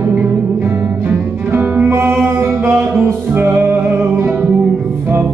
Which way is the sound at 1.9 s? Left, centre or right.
Right.